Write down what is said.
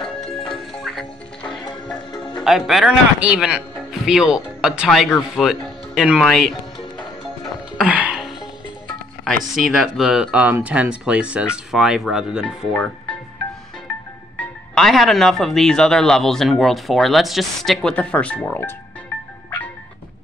I better not even feel a tiger foot in my... I see that the tens place says 5 rather than 4. I had enough of these other levels in World 4. Let's just stick with the first world.